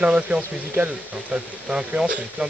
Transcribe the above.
Plein d'influences musicales, enfin pas d'influences, mais plein.